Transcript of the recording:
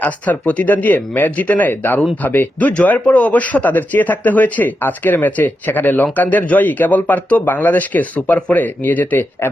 আস্থার প্রতিদান দিয়ে ম্যাচ জিতে নেয় দারুণভাবে। দুই জয়ের পরও অবশ্য তাদের চেয়ে থাকতে হয়েছে আজকের ম্যাচে। সেখানে লঙ্কানদের জয়ই কেবল পারত বাংলাদেশকে সুপার ফোরে নিয়ে যেতে।